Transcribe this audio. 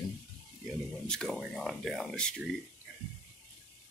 The other one's going on down the street.